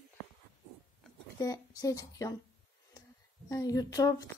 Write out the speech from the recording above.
Bir de şey çekiyorum. YouTube.